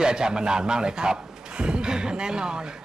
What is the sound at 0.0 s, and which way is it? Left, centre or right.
A man's voice, centre.